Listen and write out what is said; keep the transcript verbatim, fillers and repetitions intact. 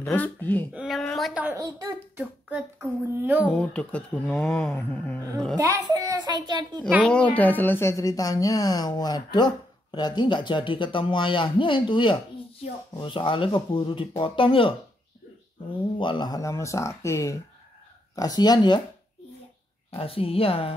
Terus piye? Yang motong itu deket gunung. Oh, deket gunung. Hmm, terus? Udah selesai ceritanya. Oh, udah selesai ceritanya. Waduh, berarti nggak jadi ketemu ayahnya itu ya? Iya. Oh, soalnya keburu dipotong ya. Oh, walah alah mesake. Kasihan ya? Iya. Kasihan.